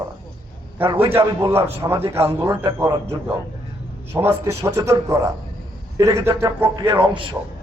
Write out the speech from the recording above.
কারণ ওই যে আমি বললাম, সামাজিক আন্দোলনটা করার জন্য সমাজকে সচেতন করা, এটা কিন্তু একটা প্রক্রিয়ার অংশ।